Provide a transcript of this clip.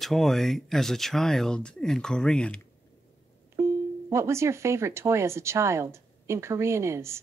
Toy as a child in Korean? What was your favorite toy as a child, in Korean is?